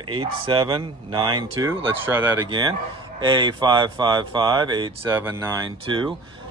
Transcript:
8792. Let's try that again. A555-8792.